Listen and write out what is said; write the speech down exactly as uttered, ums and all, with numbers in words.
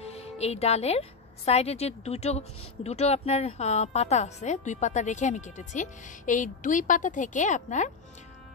এই ডালের সাইডে যে দুটো দুটো আপনার পাতা আছে, দুই পাতা রেখে আমি কেটেছি। এই দুই পাতা থেকে আপনার।